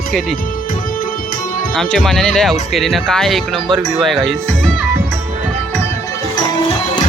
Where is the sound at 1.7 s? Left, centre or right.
Centre.